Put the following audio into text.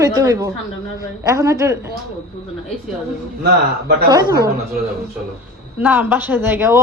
হইতে হইব। এখন একটু না, বাট আমরা থাকবো না, চলে যাবো, চলো। না, বাসায় জায়গা। ও।